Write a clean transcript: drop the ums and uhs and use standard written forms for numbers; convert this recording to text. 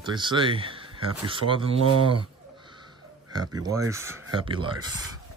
They say, happy father-in-law, happy wife, happy life.